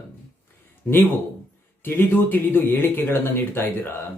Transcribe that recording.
ನೀವು ತಿಳಿದು ತಿಳಿದು ಹೇಳಿಕೆಗಳನ್ನು ನೀಡ್ತಾ ಇದ್ದೀರಾ.